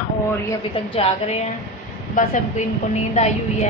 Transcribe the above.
और ये अभी तक जाग रहे हैं, बस अब इनको नींद आई हुई है।